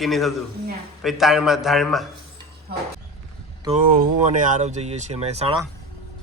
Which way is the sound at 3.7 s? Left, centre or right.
Right.